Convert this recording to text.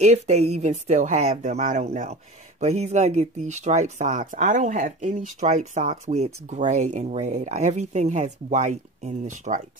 If they even still have them, I don't know. But he's going to get these striped socks. I don't have any striped socks where it's gray and red. Everything has white in the stripes.